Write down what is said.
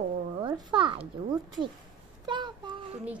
4, 5, 6, 7.